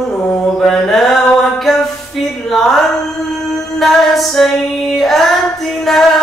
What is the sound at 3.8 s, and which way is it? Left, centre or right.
Music, centre.